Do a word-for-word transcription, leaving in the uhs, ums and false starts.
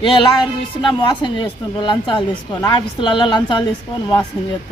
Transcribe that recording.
ఏ lawyer చూసినా మోసం చేస్తుండ్రు, లంచాలు తీసుకొని, ఆఫీసులలో లంచాలు తీసుకొని మోసం చేస్తున్నారు.